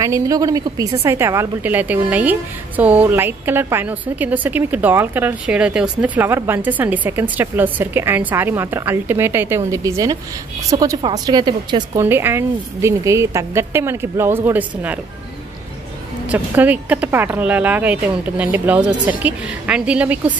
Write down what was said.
And ఇందులో కూడా మీకు పీసెస్ అయితే అవైలబిలిటీలో అయితే ఉన్నాయి. So light colour పైన వస్తుంది, కింద వచ్చేసరికి మీకు doll colour shade అయితే వస్తుంది. ఫ్లవర్ బంచెస్ అండి సెకండ్ స్టెప్లో వచ్చేసరికి. అండ్ సారీ మాత్రం అల్టిమేట్ అయితే ఉంది డిజైన్. సో కొంచెం ఫాస్ట్గా అయితే బుక్ చేసుకోండి. అండ్ దీనికి తగ్గట్టే మనకి బ్లౌజ్ కూడా ఇస్తున్నారు. చక్కగా ఇక్కత ప్యాటర్న్ లాగా అయితే ఉంటుందండి బ్లౌజ్ వచ్చేసరికి. అండ్ దీనిలో మీకు